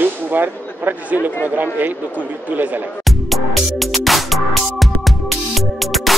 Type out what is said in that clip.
De pouvoir pratiquer le programme et de couvrir tous les élèves.